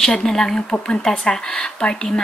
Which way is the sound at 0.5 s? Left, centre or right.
Left.